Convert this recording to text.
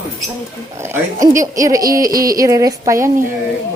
Ay. Hindi, i-re-ref pa yan eh.